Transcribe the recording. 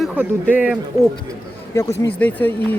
Виходу, де опт. Якось мені здається, і.